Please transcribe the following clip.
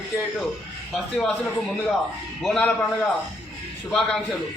58 బస్తీవాసులకు ముందుగా బోనాల పండుగ శుభాకాంక్షలు.